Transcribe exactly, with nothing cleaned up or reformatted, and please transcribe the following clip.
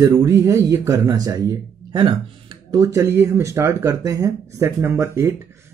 ज़रूरी है, ये करना चाहिए, है ना। तो चलिए हम स्टार्ट करते हैं set number eight.